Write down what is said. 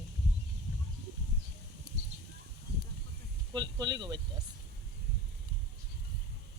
কলি গো বাইতে আছে।